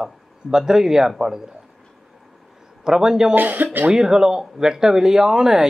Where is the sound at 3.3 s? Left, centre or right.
Right.